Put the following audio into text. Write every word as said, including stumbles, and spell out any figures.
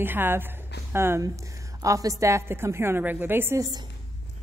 We have um, office staff that come here on a regular basis.